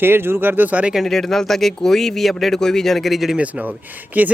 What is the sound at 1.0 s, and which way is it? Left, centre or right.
Speech, centre.